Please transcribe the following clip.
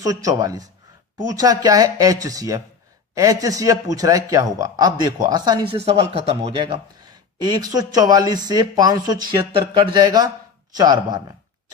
144 पूछा क्या है HCF, HCF पूछ रहा है क्या होगा। अब देखो आसानी से सवाल खत्म हो जाएगा। 144 से 576 कट जाएगा 4 बार में।